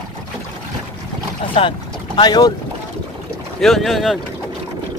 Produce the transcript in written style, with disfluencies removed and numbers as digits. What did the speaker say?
Asan? Ayun. Yun.